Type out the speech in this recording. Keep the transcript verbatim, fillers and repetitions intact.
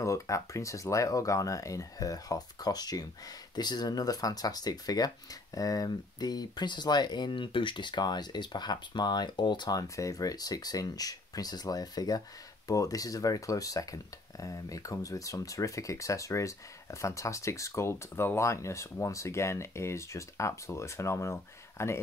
Look at Princess Leia Organa in her Hoth costume. This is another fantastic figure. Um, the Princess Leia in Boushh disguise is perhaps my all-time favourite six inch Princess Leia figure, but this is a very close second. Um, it comes with some terrific accessories, a fantastic sculpt, the likeness once again is just absolutely phenomenal, and it